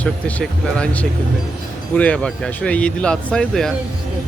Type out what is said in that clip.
Çok teşekkürler aynı şekilde. Buraya bak ya. Şuraya yedili atsaydı ya.